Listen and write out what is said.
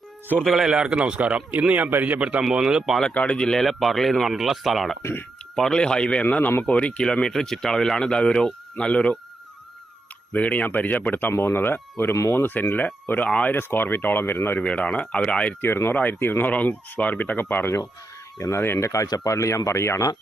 സുഹൃത്തുക്കളെ, എല്ലാവർക്കും നമസ്കാരം. ഇന്ന് ഞാൻ പരിചയപ്പെടുത്താൻ പോകുന്നത് പാലക്കാട് ജില്ലയിലെ പറളി എന്ന് പറഞ്ഞിട്ടുള്ള സ്ഥലമാണ്. പറളി ഹൈവേ എന്ന് നമുക്ക് 1 കിലോമീറ്റർ ചുറ്റളവിലാണ് ഇതാ ഒരു നല്ലൊരു വീട് ഞാൻ പരിചയപ്പെടുത്താൻ പോകുന്നത്. ഒരു 3 സെൻറ്റിൽ ഒരു 1000 സ്ക്വയർ ഫീറ്റോളം വരുന്ന ഒരു വീടാണ്. അവർ 1100 1200 സ്ക്വയർ ഫീറ്റൊക്കെ പറഞ്ഞു. എന്നാൽ എന്റെ കാഴ്ചപ്പാടിൽ ഞാൻ പറയുകയാണ്.